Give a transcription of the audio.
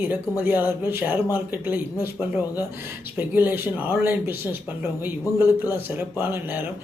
இறக்குமதியாளர்கள், share மார்க்கெட்டில் invest பண்ணுறவங்க, speculation, online business பண்ணுறவங்க, இவங்களுக்கெல்லாம் சிறப்பான நேரம்.